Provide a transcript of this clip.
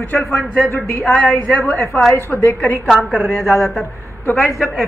Mutual funds है, जो DIIs है, वो FIIs को देखकर ही काम कर रहे हैं ज़्यादातर। तो गाइस जब